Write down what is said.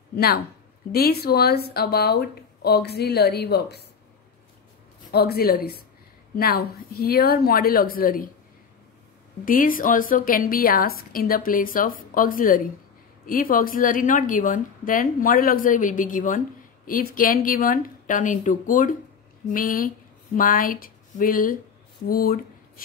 Now, this was about auxiliary verbs, auxiliaries. Now, here modal auxiliary. This also can be asked in the place of auxiliary. If auxiliary not given, then modal auxiliary will be given. If can given, turn into could, may, might, will, would,